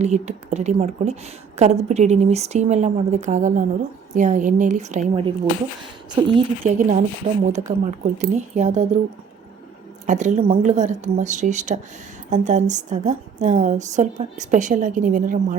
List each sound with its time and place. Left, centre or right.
0.0 s a woman's voice: right
10.1 s a woman's voice: right